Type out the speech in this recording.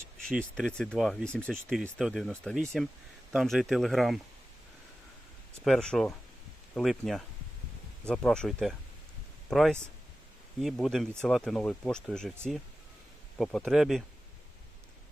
6 32 84 198, там же і телеграм. З 1 липня запрашуйте прайс і будемо відсилати новою поштою живці по потребі.